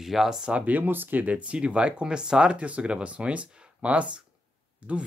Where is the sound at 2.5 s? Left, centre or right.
Right.